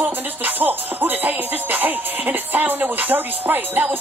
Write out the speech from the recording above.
Talking just to talk, who just hating just to hate. In the town there was dirty Sprite, now it's